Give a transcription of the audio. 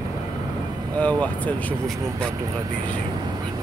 اوا حتى نشوفوا واش من bateau غادي يجي.